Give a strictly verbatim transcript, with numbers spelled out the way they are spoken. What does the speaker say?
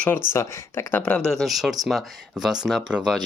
Shortsa. Tak naprawdę ten shorts ma Was naprowadzić.